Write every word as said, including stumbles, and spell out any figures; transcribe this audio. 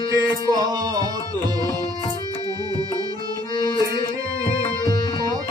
কত।